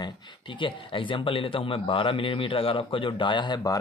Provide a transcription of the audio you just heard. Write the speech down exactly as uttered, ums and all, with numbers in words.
ठीक है। एग्जांपल ले लेता हूँ मैं बारह मिलीमीटर, अगर आपका जो डाया है बारह।